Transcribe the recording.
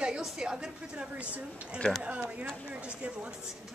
Yeah, you'll see. I'm going to print it out very soon, and Okay. You're not going to just get it, but once it's